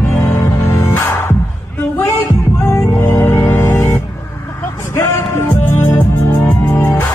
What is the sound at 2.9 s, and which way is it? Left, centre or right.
Music, left.